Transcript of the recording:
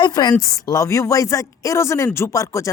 Hi friends, love you Vizag. ఈ రోజు నేను జూ పార్క్ వచ్చాను.